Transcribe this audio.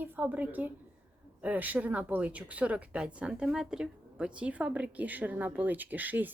Фабрики ширина поличок 45 см. По цій фабриці ширина полички.